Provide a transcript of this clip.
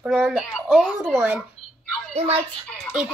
But on the old one, it